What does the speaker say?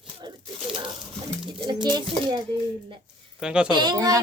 கேசரி அது இல்லை. தேங்காய் சாதம். தேங்காய்.